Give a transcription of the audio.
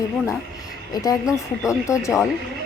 নেব না, এটা একদম ফুটন্ত জল।